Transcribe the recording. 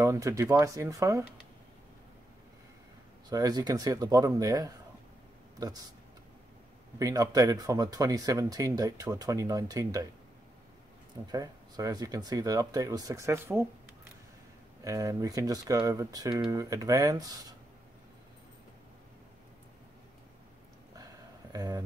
Go into device info. So as you can see at the bottom there, that's been updated from a 2017 date to a 2019 date. Okay, so as you can see, the update was successful, and we can just go over to advanced and